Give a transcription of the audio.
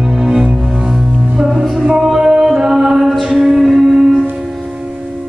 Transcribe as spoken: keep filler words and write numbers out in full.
Welcome to my world of truth.